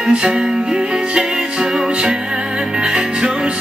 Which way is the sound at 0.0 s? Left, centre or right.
Right.